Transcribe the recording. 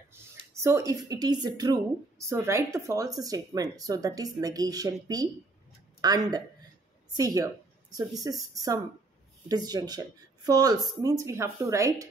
So if it is true, so write the false statement. So that is negation P and see here. So this is some disjunction. False means we have to write.